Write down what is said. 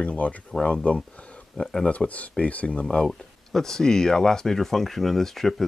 Logic around them, and that's what's spacing them out. Let's see, last major function in this chip is